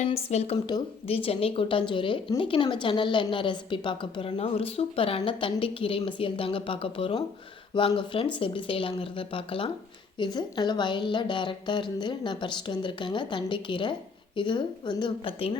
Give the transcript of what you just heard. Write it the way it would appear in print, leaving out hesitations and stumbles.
Friends, welcome to the Chennai Koottanchoru. இன்றைக்கி நம்ம சேனலில் என்ன ரெசிபி பார்க்க போகிறோன்னா, ஒரு சூப்பரான தண்டுக்கீரை மசியல் தாங்க பார்க்க போகிறோம். வாங்க ஃப்ரெண்ட்ஸ், எப்படி செய்யலாங்கிறத பார்க்கலாம். இது நல்லா வயலில் டைரெக்டாக இருந்து நான் பறிச்சுட்டு வந்திருக்கேங்க தண்டுக்கீரை. இது வந்து பார்த்திங்கன்னா.